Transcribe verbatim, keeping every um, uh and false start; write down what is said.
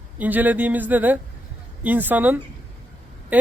İncelediğimizde de insanın